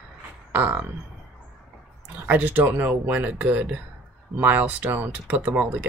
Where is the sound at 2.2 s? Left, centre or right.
Right.